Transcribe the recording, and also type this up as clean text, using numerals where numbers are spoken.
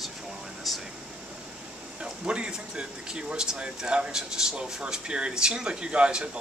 If you want to win this thing. Now, what do you think the key was tonight to having such a slow first period? It seemed like you guys had the